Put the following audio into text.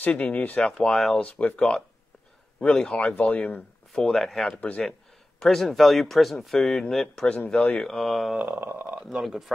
Sydney, New South Wales, we've got really high volume for that how to present. Present value, present food, net present value. Not a good